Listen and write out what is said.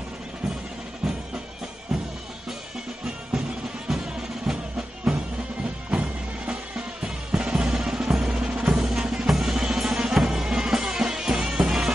(no speech)